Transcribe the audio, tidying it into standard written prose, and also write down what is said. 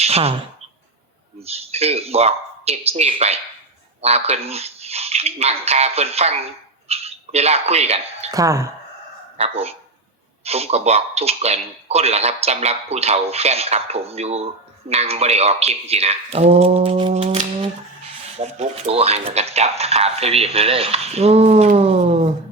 ค่ะ คือบอกเอฟซีไป ถ้าเพิ่นมัก ถ้าเพิ่นฟังเวลาคุยกัน ค่ะ ครับผม ผมก็บอกทุกกันคนล่ะครับ สำหรับผู้เฒ่าแฟนคลับผมอยู่นั่งบ่ได้ออกคลิปสินะ โอ้ ผมบุกตัวให้แล้วก็จับขาดทวีปไปเลย